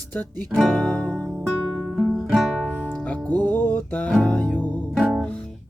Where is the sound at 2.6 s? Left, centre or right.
Centre.